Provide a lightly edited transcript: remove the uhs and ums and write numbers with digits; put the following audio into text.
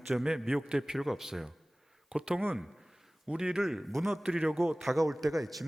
점에 미혹될 필요가 없어요. 고통은 우리를 무너뜨리려고 다가올 때가 있지만